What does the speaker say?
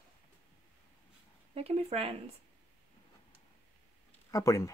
They can be friends. I put him.